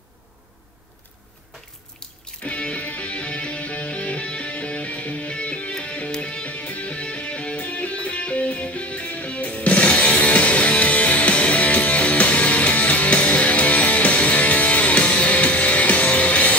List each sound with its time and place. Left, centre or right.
2.4 s music: left